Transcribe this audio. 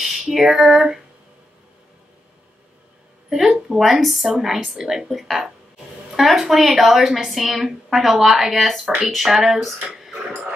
Here. It just blends so nicely. Like, look at that. I know $28 may seem like a lot, I guess, for 8 shadows.